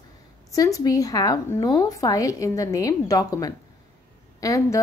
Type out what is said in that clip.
Since we have no file in the name document, and the